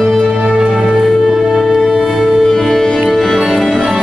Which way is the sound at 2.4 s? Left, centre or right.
Centre.